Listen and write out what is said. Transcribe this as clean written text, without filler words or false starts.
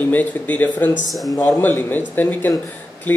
Image with the reference normal image, then we can